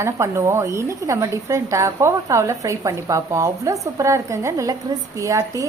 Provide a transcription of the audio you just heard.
பண்ணுவோம். இன்னைக்கு நம்ம டிஃப்ரெண்ட்டாக கோவக்காவில் ஃப்ரை பண்ணி பார்ப்போம். அவ்வளோ சூப்பராக இருக்குங்க. நல்லா கிறிஸ்பியாக.